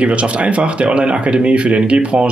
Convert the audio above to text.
Energiewirtschaft einfach, der Online-Akademie für die Energiebranche.